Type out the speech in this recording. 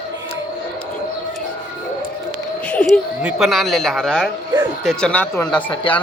मी पण आणलेला हारा त्याच्या नातवंडासाठी.